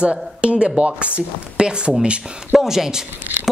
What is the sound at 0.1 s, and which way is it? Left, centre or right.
Speech, right.